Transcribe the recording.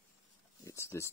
It's this